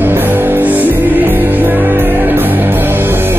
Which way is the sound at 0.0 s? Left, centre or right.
Right.